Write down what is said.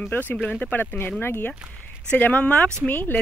Simplemente para tener una guía. Se llama Maps.me.